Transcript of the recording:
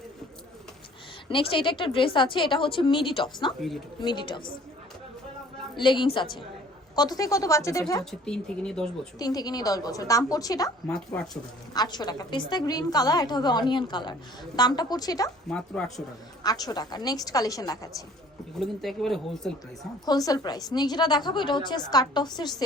Next এটা একটা dress আছে, এটা হচ্ছে মিডি টপস না? মিডি টপস, লেগিংস আছে। কত থেকে কত বাচ্চাদের ভাইয়া? হচ্ছে 3 থেকে নিয়ে 10 বছর। 3 থেকে নিয়ে 10 বছর। দাম পড়ছে এটা? মাত্র 800 টাকা। 800 টাকা। পেস্তা গ্রিন কালার, এটা হবে অনিয়ন কালার। দামটা পড়ছে এটা? মাত্র 800 টাকা। 800 টাকা। নেক্সট কালেকশন দেখাচ্ছি। এগুলো কিন্তু একেবারে হোলসেল প্রাইস। হ্যাঁ, wholesale price. Next যেটা দেখাবো এটা হচ্ছে স্কার্ট টপসের।